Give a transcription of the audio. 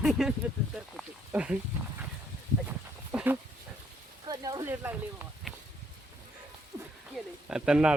Late लागले बाबा. आता ना.